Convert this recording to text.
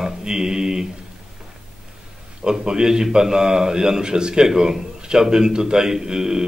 I odpowiedzi pana Januszewskiego chciałbym tutaj